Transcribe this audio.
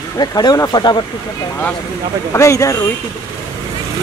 अरे खड़े हो ना फटाफट, अबे इधर रोहित।